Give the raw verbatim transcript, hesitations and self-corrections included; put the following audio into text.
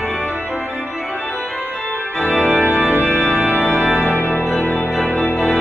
(no speech)